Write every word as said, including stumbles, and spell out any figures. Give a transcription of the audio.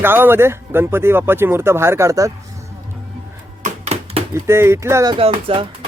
गावामध्ये गणपती बाप्पाची मूर्त बाहेर काढतात. इथे इटल्या काका आमचा.